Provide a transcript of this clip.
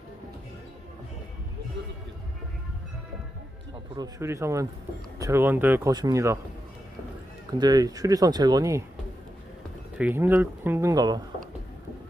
앞으로 슈리성은 재건될 것입니다. 근데 슈리성 재건이 되게 힘든가 봐.